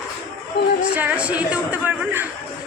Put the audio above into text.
যারা সিঁড়িতে উঠতে পারবে না।